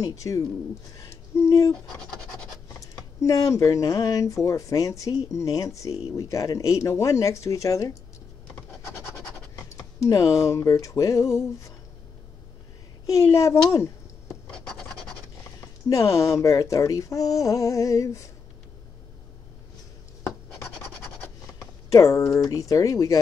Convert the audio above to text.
22. Nope. Number 9 for Fancy Nancy. We got an 8 and a 1 next to each other. Number 12. 11. Number 35. Dirty 30. We got